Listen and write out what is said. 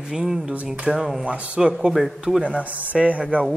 Bem-vindos então à sua cobertura na Serra Gaúcha.